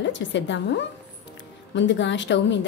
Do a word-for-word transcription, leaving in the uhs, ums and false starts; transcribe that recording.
చూసేద్దాము. ముందుగా స్టవ్ మీద